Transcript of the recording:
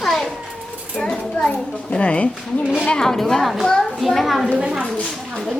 ไปไหน นี่แม่พามาดูแม่พามาดูนี่แม่พามาดูแม่พามาดูแม่พามาดู